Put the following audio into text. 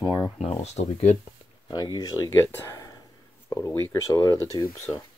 Tomorrow, and that will still be good. I usually get about a week or so out of the tube, so.